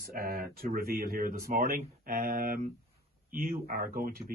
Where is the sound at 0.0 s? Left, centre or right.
Right.